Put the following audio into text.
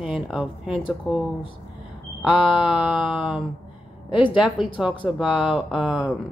Ten of Pentacles. This definitely talks about